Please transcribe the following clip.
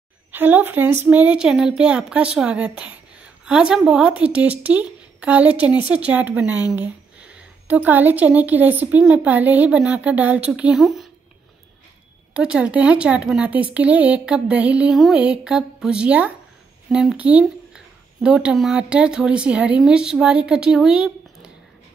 Hello friends, मेरे channel पे आपका स्वागत है। आज हम बहुत ही टेस्टी काले चने से चाट बनाएंगे। तो काले चने की रेसिपी मैं पहले ही बनाकर डाल चुकी हूँ। तो चलते हैं चाट बनाते। इसके लिए 1 कप दही ली हूँ, 1 कप भुजिया नमकीन, 2 टमाटर, थोड़ी सी हरी मिर्च बारीक कटी हुई।